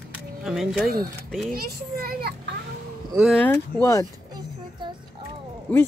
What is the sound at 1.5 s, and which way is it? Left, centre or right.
Speech, right.